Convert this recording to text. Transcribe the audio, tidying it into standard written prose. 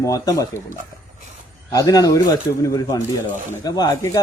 മൊത്തം bus stop ഉണ്ടാക്കാം. അതിനാണ് ഒരു ബസ് സ്റ്റോപ്പിന് ഒരു ഫണ്ട് ചിലവാക്കുന്നത്. ബാക്കിയൊക്കെ.